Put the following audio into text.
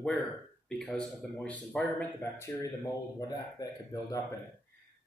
Wear because of the moist environment, the bacteria, the mold, what that could build up in it.